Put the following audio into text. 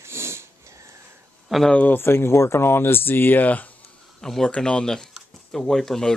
Another little thing working on is the I'm working on the wiper motor.